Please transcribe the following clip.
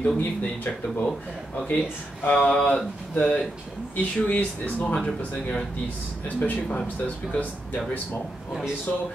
Don't give the injectable. Okay. Yes. The issue is there's no 100% guarantees, especially for hamsters, because they are very small. Okay, so.